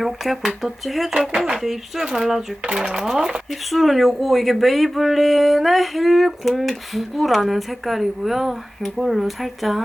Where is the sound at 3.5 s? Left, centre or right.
Centre.